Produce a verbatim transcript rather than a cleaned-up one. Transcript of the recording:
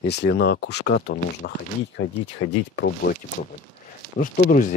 Если на окушка, то нужно ходить, ходить, ходить, пробовать и пробовать. Ну что, друзья.